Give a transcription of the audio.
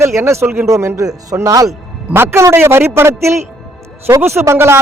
என்ன சொல்கின்றோம் என்று சொன்னால், மக்களுடைய வரிப்பணத்தில் சொகுசு பங்களா.